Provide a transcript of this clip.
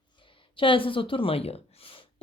Cioè, nel senso, tu ormai io.